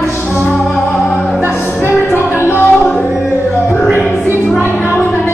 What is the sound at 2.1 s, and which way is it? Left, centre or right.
Music, left.